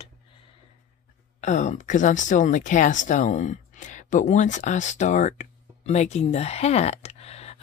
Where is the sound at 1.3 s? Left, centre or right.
Left.